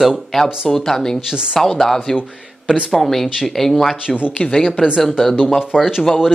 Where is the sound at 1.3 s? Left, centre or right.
Right.